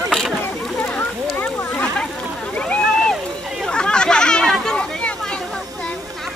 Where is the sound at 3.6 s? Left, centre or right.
Centre.